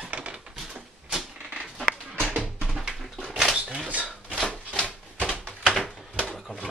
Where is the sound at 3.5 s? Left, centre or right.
Right.